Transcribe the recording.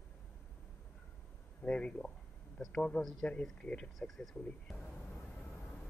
There we go. The stored procedure is created successfully.